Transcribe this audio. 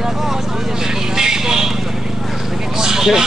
Che